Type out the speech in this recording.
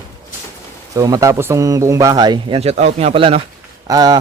So matapos tong buong bahay, yan, shout out nga pala, no.